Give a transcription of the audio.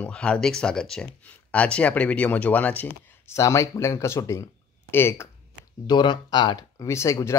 હાર્દિક સ્વાગત છે. આજે આપણે વિડીયોમાં જોવાના છીએ સામાયિક મૂલ્યાંકન કસોટી 1, ધોરણ 8, વિષય ગુજરાત.